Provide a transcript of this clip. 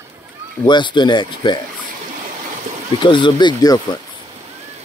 Western expats, because there's a big difference.